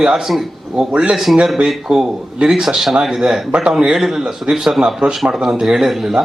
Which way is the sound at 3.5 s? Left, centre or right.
Right.